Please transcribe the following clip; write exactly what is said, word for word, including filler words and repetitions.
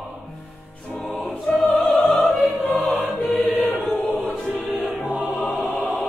除这平安别无指望。